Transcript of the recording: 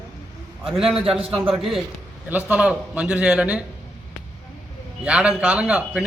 అర్హులైన జర్నలిస్టులందరికీ ఇళ్ల స్థలాలు మంజూరు చేయాలని ఏడాది కాలంగా పెండింగ్.